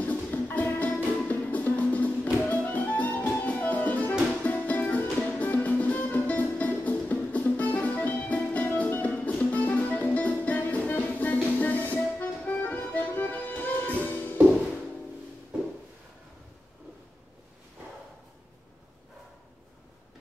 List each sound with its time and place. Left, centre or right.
0.0 s music: left
0.9 s music: centre